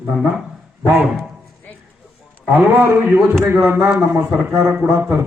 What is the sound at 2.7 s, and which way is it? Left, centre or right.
A man's voice, right.